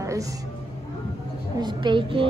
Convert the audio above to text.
There's bacon.